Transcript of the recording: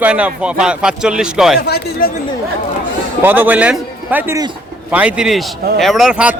কয় না, 45 কয়। কত কইলেন? 35। 35। এবার।